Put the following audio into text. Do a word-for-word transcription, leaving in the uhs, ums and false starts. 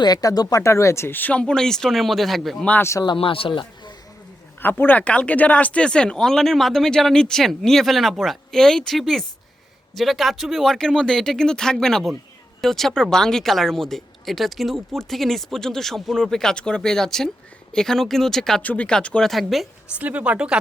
একটা দোপাট্টা রয়েছে, সম্পূর্ণ স্টোনের মধ্যে থাকবে। মাশাল্লাহ মাশাল্লাহ। আপুরা কালকে যারা আসতেছেন, অনলাইনের মাধ্যমে যারা নিচ্ছেন, নিয়ে ফেলেন আপুরা। এই থ্রি পিস যেটা কারচুপি ওয়ার্কের মধ্যে, এটা কিন্তু থাকবে না বোন। এটা হচ্ছে আপনার বাঙ্গি কালারের মধ্যে, এটা কিন্তু উপর থেকে নিচ পর্যন্ত সম্পূর্ণরূপে কাজ করা পেয়ে যাচ্ছেন। এখানেও কিন্তু হচ্ছে কারচুপি কাজ করা থাকবে, স্লিপের পাটও কাজ।